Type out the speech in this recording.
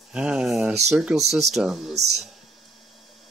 Circle Systems.